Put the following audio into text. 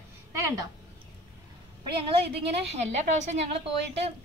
ഇതാ കണ്ടോ. അപ്പോൾ ഞങ്ങൾ ഇതിങ്ങനെ എല്ലാ പ്രാവശ്യവും ഞങ്ങൾ പോയിട്ട്.